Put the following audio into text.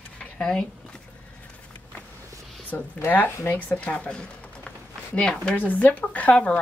Okay, so that makes it happen. Now, there's a zipper cover.